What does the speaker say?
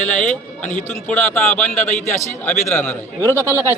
आहे आणि इथून पुढे आता आबान दादा इथे अशी अभेद राहणार आहे. विरोधकांना काय?